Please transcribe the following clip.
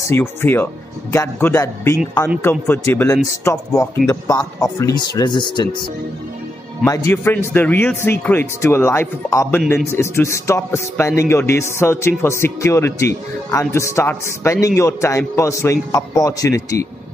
You fear. Get good at being uncomfortable and stop walking the path of least resistance. My dear friends, the real secret to a life of abundance is to stop spending your days searching for security and to start spending your time pursuing opportunity.